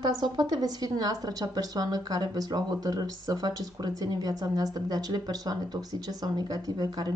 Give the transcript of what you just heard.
Sau poate veți fi dumneavoastră acea persoană care veți lua hotărâri să faceți curățenie în viața noastră de acele persoane toxice sau negative care